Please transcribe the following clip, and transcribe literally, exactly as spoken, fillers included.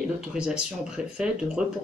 L'autorisation au préfet de reporter.